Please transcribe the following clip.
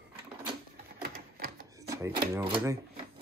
Tape in already.